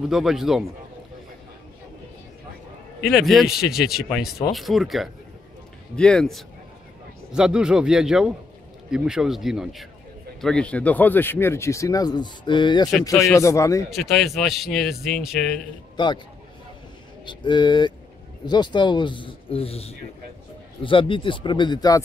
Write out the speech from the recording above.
Budować dom. Ile mieliście dzieci państwo? Czwórkę. Więc za dużo wiedział i musiał zginąć. Tragicznie. Dochodzę śmierci syna, jestem prześladowany. Czy to jest właśnie zdjęcie? Tak. Został zabity z premedytacji.